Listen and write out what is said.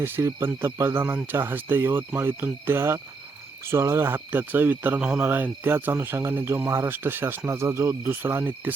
श्री पंतप्रधानांच्या हस्ते यवतमाळ इथून त्या 16व्या हप्त्याचं वितरण होणार आहे. त्याच अनुषंगाने जो महाराष्ट्र शासनाचा जो दुसरा आणि तिसरा.